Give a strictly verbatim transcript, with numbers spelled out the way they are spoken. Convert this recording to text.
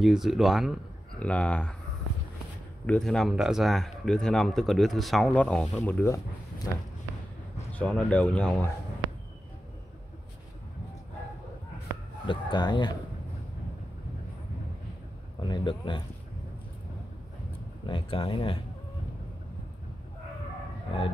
Như dự đoán là đứa thứ năm đã ra, đứa thứ năm tức là đứa thứ sáu lót ổ với một đứa. Này, cho nó đều nhau rồi. Đực cái nha. Con này đực này. Này cái này. Này.